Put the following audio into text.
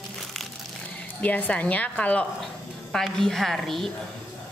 Biasanya kalau pagi hari.